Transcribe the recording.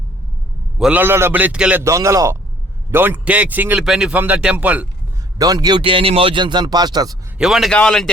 గుళ్ళల్లో డబ్బులు ఎత్తుకెళ్ళే దొంగలు. Don't take single penny from the temple. Don't give to any mahajans and pastors. ఇవ్వండి కావాలంటే.